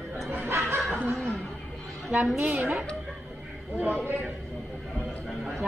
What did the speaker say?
ยัมมี่ไหม?